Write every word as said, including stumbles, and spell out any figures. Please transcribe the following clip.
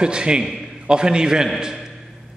A thing, of an event.